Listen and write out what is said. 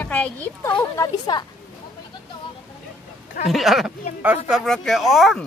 Kayak gitu, nggak bisa. Astagfirullah, keon.